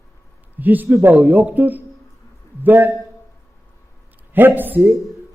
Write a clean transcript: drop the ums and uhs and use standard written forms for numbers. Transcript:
Hiçbir bağı yoktur ve hepsi.